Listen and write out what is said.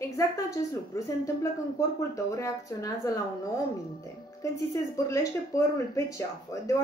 Exact acest lucru se întâmplă când corpul tău reacționează la o nouă minte, când ți se zbârlește părul pe ceafă, deoarece